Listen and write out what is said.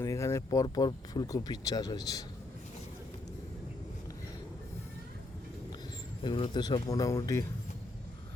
এখানে পরপর ফুলকপির চাষ হয়েছে। এগুলোতে সব মোটামুটি।